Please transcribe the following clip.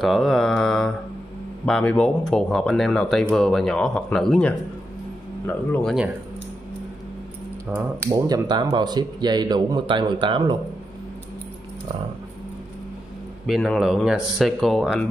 Cỡ 34, phù hợp anh em nào tay vừa và nhỏ hoặc nữ nha, nữ luôn cả nhà. Đó, 480 bao ship, dây đủ một tay 18 luôn. Đó. Pin năng lượng nha, Seiko Anh.